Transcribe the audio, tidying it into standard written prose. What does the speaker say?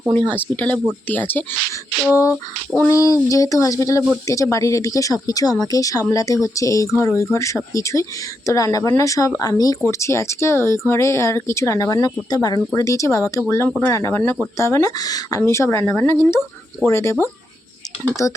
উনি হসপিটালে ভর্তি আছে। তো উনি যেহেতু হসপিটালে ভর্তি আছে, বাড়ির এদিকে সব কিছু আমাকেই সামলাতে হচ্ছে, এই ঘর ওই ঘর সব কিছুই। তো রান্নাবান্না সব আমিই করছি আজকে। ওই ঘরে আর কিছু রান্নাবান্না করতে বারণ করে দিয়েছি। বাবাকে বললাম কোনো রান্নাবান্না করতে হবে না, আমি সব রান্নাবান্না কিন্তু করে দেবো। তো।